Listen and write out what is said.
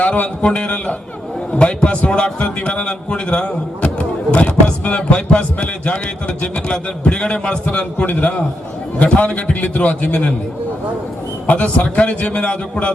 ಯಾರು ಅಂದ್ಕೊಂಡೇ ಇರಲ್ಲ. Bypass road ಆಗ್ತದೆ ನೀವ್ಯಾರ ಅನ್ಕೊಂಡಿದ್ರ? ಬೈಪಾಸ್ ಮೇಲೆ ಜಾಗ ಐತರ ಜಮೀನು, ಅದನ್ನ ಬಿಡುಗಡೆ ಮಾಡಿಸ್ತಾರ ಅನ್ಕೊಂಡಿದ್ರ? ಘಟಾನುಘಟಿಗಳಿದ್ರು ಆ ಜಮೀನಲ್ಲಿ. ಅದು ಸರ್ಕಾರಿ ಜಮೀನು ಆದ್ರೂ ಕೂಡ.